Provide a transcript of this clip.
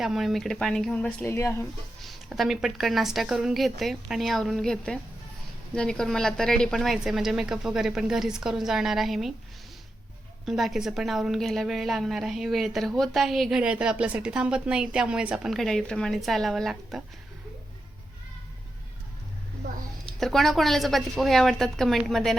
त्यामुळे मी इकडे पाणी घेऊन बसलेली आहे. आता मी पटकन नाश्ता करून घेते आणि आवरून घेते, जेणेकरून मला आता रेडी पण व्हायचं आहे. म्हणजे मेकअप वगैरे पण घरीच करून जाणार आहे मी. बाकीचं पण आवरून घ्यायला वेळ लागणार आहे. वेळ तर होत आहे, घड्याळ तर आपल्यासाठी थांबत नाही, त्यामुळेच आपण घड्याळीप्रमाणे चालावं लागतं. तर कोणाकोणाला चपाती पोहे आवडतात कमेंटमध्ये.